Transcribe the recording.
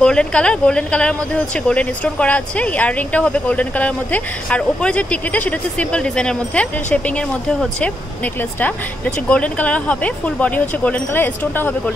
Golden colour, golden কালারের মধ্যে হচ্ছে গোল্ডেন স্টোন করা আছে। ইয়াররিংটাও হবে গোল্ডেন কালারের মধ্যে। আর উপরে যে টিকলিটা সেটা হচ্ছে সিম্পল ডিজাইনের মধ্যে, শেপিং এর মধ্যে হচ্ছে নেকলেসটা। এটা হচ্ছে গোল্ডেন কালার হবে, ফুল বডি হচ্ছে গোল্ডেন কালার, স্টোনটা হবে গোল্ডেন।